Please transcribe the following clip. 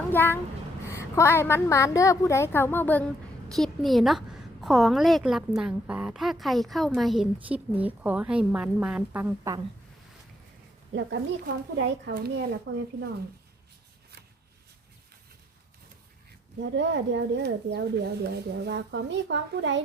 อย่าง ขอไอ้มันหมานเด้อผู้ใดเข้ามาเบิงคลิปนี้เนาะของเลขลับนางฟ้า ถ้าใครเข้ามาเห็นคลิปนี้ขอให้หมันหมานปังปัง แล้วก็มีของผู้ใดเขาเนี่ยล่ะพ่อแม่พี่น้อง เดี๋ยวเด้อเดี๋ยวเดี๋ยวเดี๋ยวเดี๋ยวเดี๋ยวเดี๋ยวว่าของมีของผู้ใด